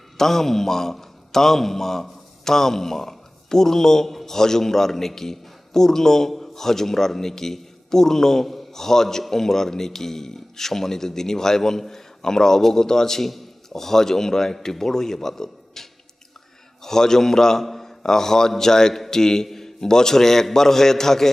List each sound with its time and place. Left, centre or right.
0.2 s a man's voice: centre